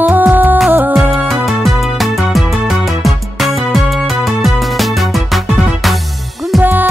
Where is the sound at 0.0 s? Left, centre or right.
Right.